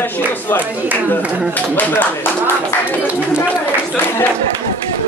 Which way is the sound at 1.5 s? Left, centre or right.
Left.